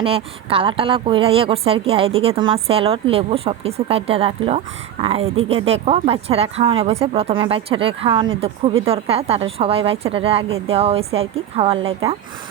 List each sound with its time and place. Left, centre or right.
0.0 s a woman's voice: right